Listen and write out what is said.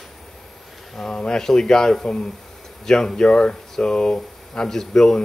I actually got it from junkyard, so I'm just building.